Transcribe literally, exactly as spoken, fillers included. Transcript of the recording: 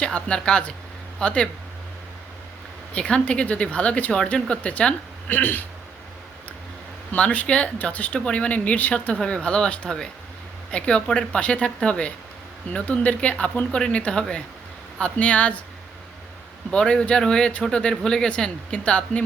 আপনার কাজ। অতএব এখান থেকে যদি ভালো কিছু অর্জন করতে চান, মানুষকে যথেষ্ট পরিমাণে নিঃস্বার্থভাবে ভালোবাসতে হবে, একে অপরের পাশে থাকতে হবে, নতুনদেরকে আপন করে নিতে হবে। আপনি আজ বড় ইউজার হয়ে ছোটদের ভুলে গেছেন, কিন্তু আপনি।